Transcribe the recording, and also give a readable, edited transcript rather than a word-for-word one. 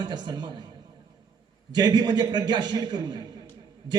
सन्मान आहे. जय भीम म्हणजे प्रज्ञाशील करून आहे. जय.